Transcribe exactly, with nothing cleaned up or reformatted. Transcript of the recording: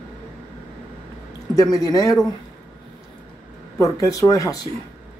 De mi dinero, porque eso es así.